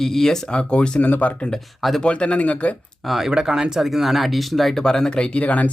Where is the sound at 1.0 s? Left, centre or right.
Left.